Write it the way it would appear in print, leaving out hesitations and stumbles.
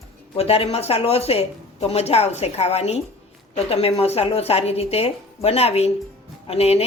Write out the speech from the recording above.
વધારે મસાલો હશે તો મજા આવશે ખાવાની. તો તમે મસાલો સારી રીતે બનાવી અને એને.